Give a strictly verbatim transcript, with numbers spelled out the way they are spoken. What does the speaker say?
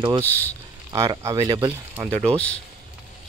Doors are available on the doors.